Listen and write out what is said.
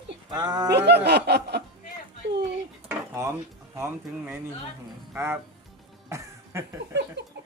ป้า หอมหอมถึงไหนนี่ครับ